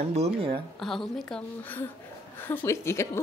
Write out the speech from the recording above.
Cánh bướm gì đó. Ờ, mấy con không biết gì cánh bướm.